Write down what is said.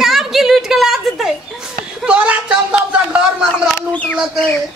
आब की लूट के ला जेतै? तोरा चलता से घर में हमरा लूटलकै।